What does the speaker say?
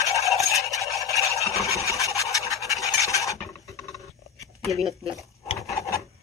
Y el vino blanco.